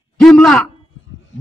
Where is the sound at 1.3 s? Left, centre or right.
Left.